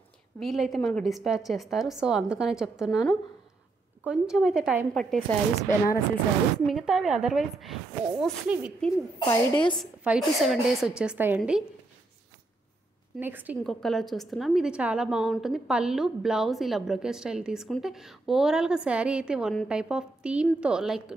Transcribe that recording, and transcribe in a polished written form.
వీళ్ళైతే మనకు డిస్పాచ్ చేస్తారు. సో అందుకనే చెప్తున్నాను, కొంచెం అయితే టైం పట్టే శారీస్ బెనారసీ శారీస్. మిగతావి otherwise mostly within 5 days, 5 to 7 days వచ్చేస్తాయండి. నెక్స్ట్ ఇంకొక కలర్ చూస్తున్నాం. ఇది చాలా బాగుంటుంది. పళ్ళు, బ్లౌజ్ ఇలా బ్రొకెట్ స్టైల్ తీసుకుంటే ఓవరాల్గా శారీ అయితే one type of థీమ్తో like.